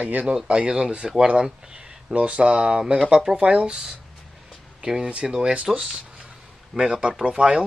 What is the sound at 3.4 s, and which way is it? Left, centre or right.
Speech, right.